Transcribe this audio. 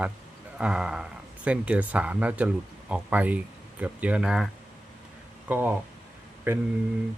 เส้นเกสาน่าจะหลุดออกไปเกือบเยอะนะ ก็ เป็น